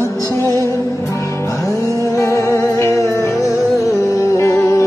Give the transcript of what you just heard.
যাচ্ছে।